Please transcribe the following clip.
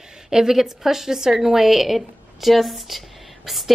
If it gets pushed a certain way, it just stays.